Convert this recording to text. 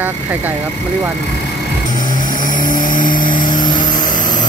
ไข่ไก่ครับมะลิวัน